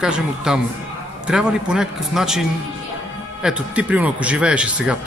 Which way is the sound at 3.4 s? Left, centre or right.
Centre.